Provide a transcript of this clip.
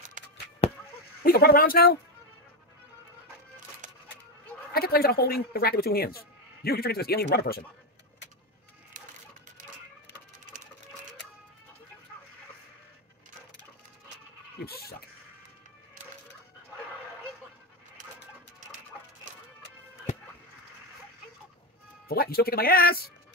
What, you got rubber arms now? I get players that are holding the racket with two hands. You turn into this alien rubber person. You suck. For what? You still kicking my ass?